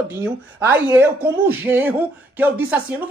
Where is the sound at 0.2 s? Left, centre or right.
Centre.